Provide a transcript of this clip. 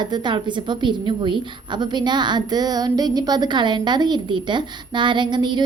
അത് തിളപ്പിച്ചപ്പോൾ പിരിഞ്ഞു പോയി. അപ്പോൾ പിന്നെ അതുകൊണ്ട് ഇനിയിപ്പോൾ അത് കളയണ്ടെന്ന് കരുതിയിട്ട് നാരങ്ങ നീര്.